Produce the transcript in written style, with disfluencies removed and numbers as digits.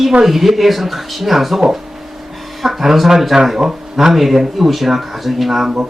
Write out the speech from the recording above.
뭐 일에 대해서는 크게 신경 안 쓰고 막 다른 사람 있잖아요. 남에 대한 이웃이나 가정이나 뭐.